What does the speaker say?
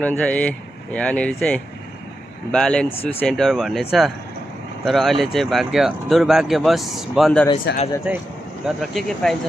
हुनुहुन्छ। ए यहाँनिर चाहिँ बालेन सु सेन्टर भन्ने छ, तर अहिले चाहिँ दुर्भाग्यवश बन्द रहेछ आज चाहिँ, नत्र के के पाइन्छ।